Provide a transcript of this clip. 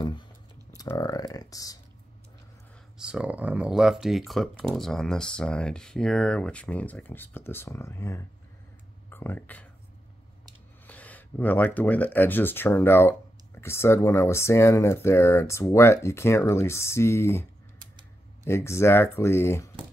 All right. So on the lefty, clip goes on this side here, which means I can just put this one on here quick. Ooh, I like the way the edges turned out. Like I said, when I was sanding it there, it's wet. You can't really see exactly.